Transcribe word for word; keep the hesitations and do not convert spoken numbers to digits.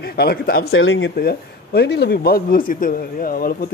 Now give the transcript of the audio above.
Kalau kita upselling gitu ya. Oh, ini lebih bagus gitu ya, walaupun.